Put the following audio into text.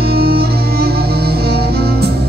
(no speech)